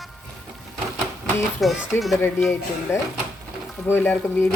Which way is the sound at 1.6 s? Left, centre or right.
Centre.